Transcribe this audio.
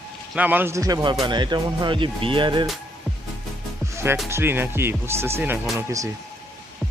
না, মানুষ দেখলে ভয় পায় না। এটা মনে হয় ওই যে বিয়ারের ফ্যাক্টরি নাকি, বুঝতেছি না কোনো কিছু।